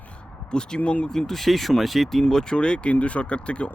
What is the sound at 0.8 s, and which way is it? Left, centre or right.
Speech, left.